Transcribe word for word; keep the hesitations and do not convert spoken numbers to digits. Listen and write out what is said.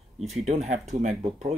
If you don't have two MacBook Pro,